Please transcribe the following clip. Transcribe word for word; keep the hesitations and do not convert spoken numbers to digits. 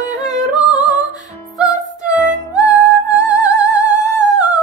Sustinguerà.